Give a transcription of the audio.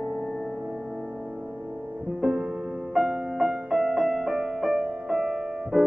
(no speech)